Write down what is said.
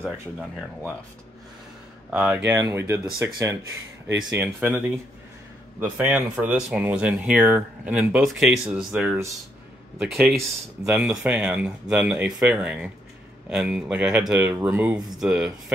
Is actually down here on the left. Again, we did the 6-inch AC Infinity. The fan for this one was in here, and in both cases there's the case, then the fan, then a fairing. And like I had to remove the